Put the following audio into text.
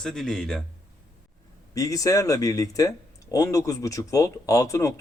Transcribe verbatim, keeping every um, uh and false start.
Dileğiyle. Bilgisayarla birlikte on dokuz buçuk volt altı.